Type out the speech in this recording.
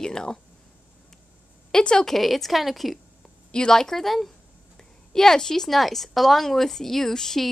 You know. It's okay. It's kind of cute. You like her then? Yeah, she's nice. Along with you, she